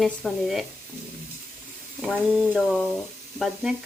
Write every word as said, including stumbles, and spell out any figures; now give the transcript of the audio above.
ಬಂದಿದೆ. ಒಂದು ಬದನೆಕಾಯಿ.